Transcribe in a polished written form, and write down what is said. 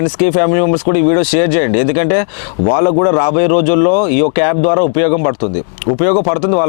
ఫ్రెండ్స్కి, family members కూడా ఈ వీడియో షేర్ చేయండి. ఎందుకంటే వాళ్ళకు కూడా రాబోయే రోజుల్లో ఈ యొక్క యాప్ ద్వారా ఉపయోగపడుతుంది.